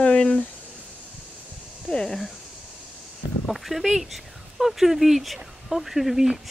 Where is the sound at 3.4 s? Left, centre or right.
Centre.